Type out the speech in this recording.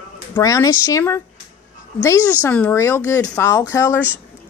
Brownish shimmer. These are some real good fall colors.